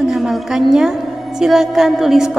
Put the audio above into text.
Mengamalkannya? Silahkan tulis.